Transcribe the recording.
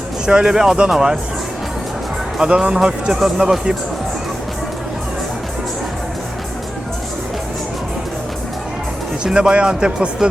Şöyle bir Adana var. Adana'nın hafifçe tadına bakayım. İçinde bayağı Antep fıstığı.